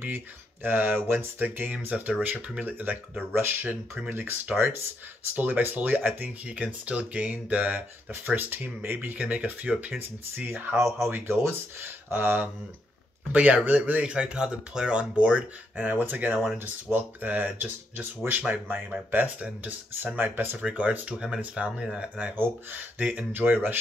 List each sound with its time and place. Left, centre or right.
0.0 s speech: right
1.9 s speech: right
19.4 s speech: right
22.4 s speech: right